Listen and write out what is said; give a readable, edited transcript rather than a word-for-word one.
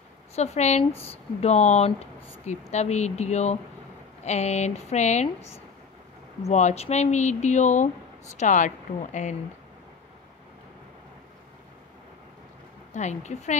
So friends, don't skip the video, and friends, watch my video start to end. Thank you friends.